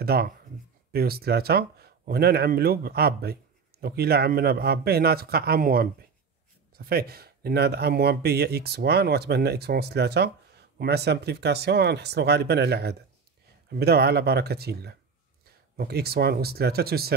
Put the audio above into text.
حدا b أس 3، وهنا نعملو ب a b. Donc إلا عملنا ب a b هنا تبقى a moins b، صافي، لأن هاد a moins b هي x 1 وتبان لنا x 1 أس 3، ومع simplification غنحصلو غالبا على عدد. نبداو على بركة الله. Donc x 1 أس 3 تساوي.